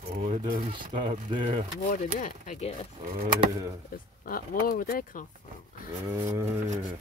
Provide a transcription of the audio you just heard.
Oh, it doesn't stop there. More than that, I guess. Oh, yeah. There's a lot more where that come from. Oh, yeah.